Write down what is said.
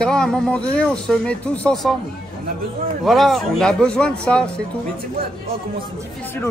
À un moment donné, on se met tous ensemble. On a besoin. Voilà, on a besoin de ça, c'est tout. Mais tu sais quoi, oh, comment c'est difficile.